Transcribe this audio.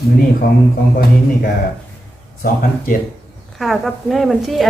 มื้อนี้ของพ่อเฮงนี่ก็2,700 ค่ะกับในบัญชี